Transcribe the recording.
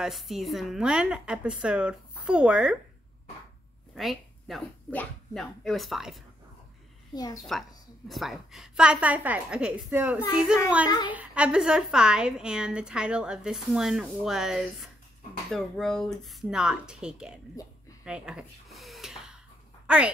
Season 1, episode 4. Right? No. Wait. Yeah. No, it was 5. Yeah. 5. It was 5. 5, 5, 5. Okay, so season 1, episode 5, and the title of this one was The Roads Not Taken. Yeah. Right? Okay. All right.